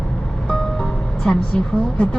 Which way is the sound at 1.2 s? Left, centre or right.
Centre.